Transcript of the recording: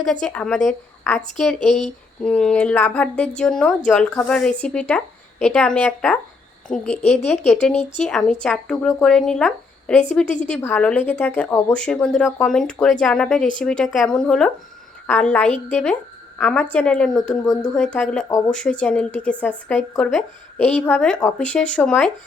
গেছে আমাদের আজকের এই লাভারদের জন্য জলখাবার রেসিপিটা। এটা আমি একটা এ দিয়ে কেটে নিচ্ছি, আমি 4 টুকরো করে নিলাম। রেসিপিটি যদি ভালো লেগে থাকে অবশ্যই বন্ধুরা কমেন্ট করে জানাবে রেসিপিটা কেমন হলো, আর লাইক দেবে। আমার চ্যানেলের নতুন বন্ধু হয়ে থাকলে অবশ্যই চ্যানেলটিকে সাবস্ক্রাইব করবে। এইভাবে অফিসের সময়।